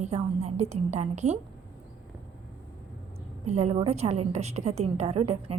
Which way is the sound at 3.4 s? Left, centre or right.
Right.